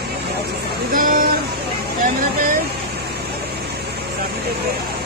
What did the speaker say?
इधर कैमरे पे।